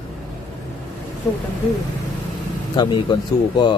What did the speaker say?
สู้เต็มที่ ถ้ามีคนสู้ก็